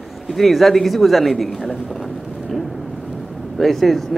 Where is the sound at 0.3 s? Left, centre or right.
Centre.